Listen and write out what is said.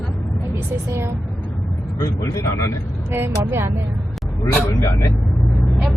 Em bị xe xe không? 왜 멀미는 안 하네? 네, 멀미 안 해요. 원래 멀미 안 해? Em.